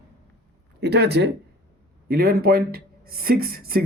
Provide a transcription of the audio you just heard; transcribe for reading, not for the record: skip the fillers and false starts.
এটা আছে 11.66।